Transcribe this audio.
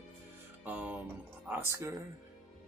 Oscar.